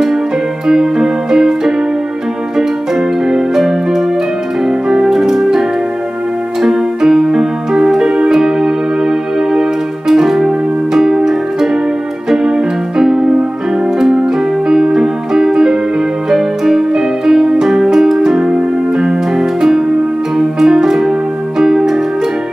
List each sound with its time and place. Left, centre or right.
0.7 s keyboard: centre
3.3 s music: centre
12.3 s keyboard: centre
14.1 s music: centre
19.3 s music: centre